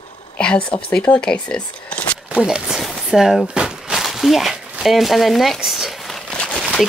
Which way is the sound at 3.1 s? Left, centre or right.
Centre.